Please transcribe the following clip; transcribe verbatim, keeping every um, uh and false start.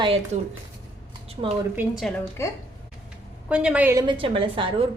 பெருங்காயத்தூள் சும்மா ஒரு பிஞ்ச் அளவுக்கு, கொஞ்சமாக எலுமிச்சம்பழ சாறு ஒரு.